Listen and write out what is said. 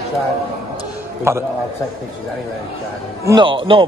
China. Pardon? You're not allowed to take pictures anywhere in China. No,